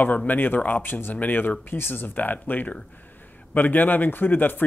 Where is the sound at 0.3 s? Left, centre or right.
Left.